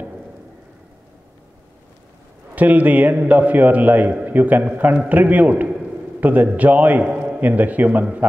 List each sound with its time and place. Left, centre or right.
2.5 s a man's voice: right